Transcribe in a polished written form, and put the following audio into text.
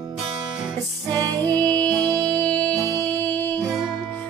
The same.